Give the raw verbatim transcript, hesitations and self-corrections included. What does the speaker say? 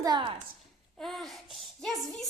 Даш. Ех, я, звісно.